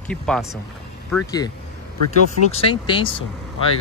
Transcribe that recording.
que passam. Por quê? Porque o fluxo é intenso. Olha aí,